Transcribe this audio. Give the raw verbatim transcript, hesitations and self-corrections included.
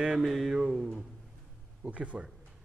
M e o, o que for.